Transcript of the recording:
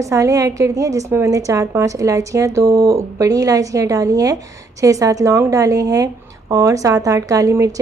मसाले ऐड कर दिए, जिसमें मैंने 4-5 इलायचियाँ, 2 बड़ी इलायचियाँ डाली हैं, 6-7 लौंग डाले हैं और 7-8 काली मिर्चें।